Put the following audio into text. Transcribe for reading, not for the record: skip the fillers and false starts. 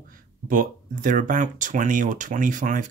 but they're about 20 or 25